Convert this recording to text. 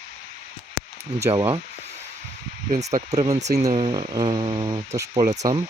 Działa. Więc tak prewencyjne też polecam.